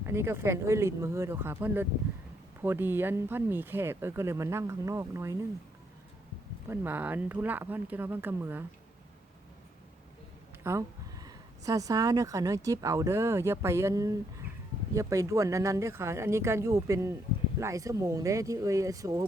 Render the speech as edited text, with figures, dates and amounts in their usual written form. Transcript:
อันนี้ก็แฟนเอ้ยลินมาเฮอดอกค่ะ เพิ่นเลย พอดีอันเพิ่นมีแขก เอ้ยก็เลยมานั่งข้างนอกหน่อยนึง เพิ่นมาอันธุระเพิ่น จักหน่อยเพิ่นก็เมือ เอา ช้าๆ เด้อค่ะเนอะ จิบเอาเด้อ อย่าไปด่วนอันนั้นเด้อค่ะ อันนี้ก็อยู่เป็นหลายชั่วโมงเด้ ที่เอ้ยโซ